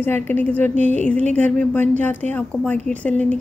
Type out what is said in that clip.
Add करने की ज़रूरत नहीं है, ये इजीली घर में बन जाते हैं, आपको मार्केट से लेने की।